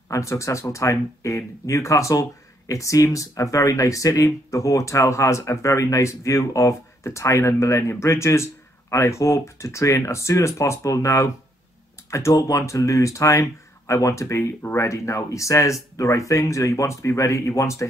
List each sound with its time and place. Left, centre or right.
0.1 s speech: left